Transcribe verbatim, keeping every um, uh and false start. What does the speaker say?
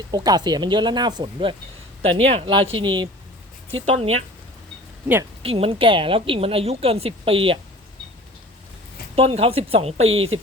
โอกาสเสียมันเยอะและหน้าฝนด้วย แต่เนี่ยราชินี ที่ต้นเนี้ย เนี่ยกิ่งมันแก่แล้วกิ่งมันอายุเกินสิบปีอ่ะ ต้นเขาสิบสองปีสิบ